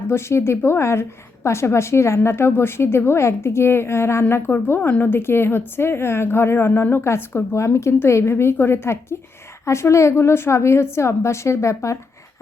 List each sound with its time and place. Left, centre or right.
0.1 s a woman's voice: left